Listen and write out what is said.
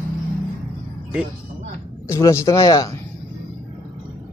Sebulan setengah ya.